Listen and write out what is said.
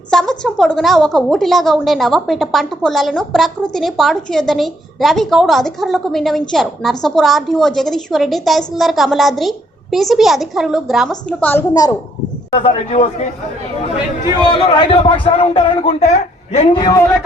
సంవత్సరం పొడుగునా ఒక ఊటిలాగా ఉండే నవాబ్పేట పంట పొలాలను, ప్రకృతిని పాడు చేయొద్దని రవి గౌడ్ అధికారులకు విన్నవించారు. నర్సాపూర్ ఆర్డీఓ జగదీశ్వరరెడ్డి, తహసీల్దార్ కమలాద్రి, పీసీబీ అధికారులు, గ్రామస్తులు పాల్గొన్నారు. సార్ ఎన్జిఓస్ కి ఎన్జిఓలు రైతుల పక్షాన ఉంటారనుకుంటే ఎన్జిఓలే.